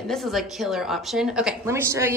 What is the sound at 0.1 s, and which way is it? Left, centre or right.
A woman's voice, centre.